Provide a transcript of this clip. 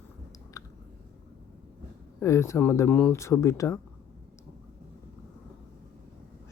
এই হচ্ছে আমাদের মূল ছবিটা।